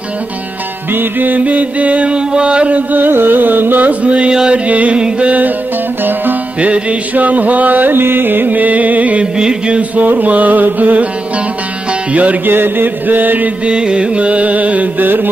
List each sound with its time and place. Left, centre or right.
0.9 s music: right
2.9 s music: right
6.0 s music: right
9.2 s music: centre
9.8 s music: right
12.1 s music: right
12.4 s music: right
13.7 s music: centre; by 15.2 s right